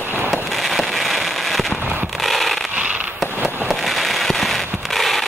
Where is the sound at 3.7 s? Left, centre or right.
Centre.